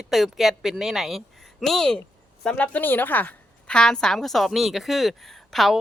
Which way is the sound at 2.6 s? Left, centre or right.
Left.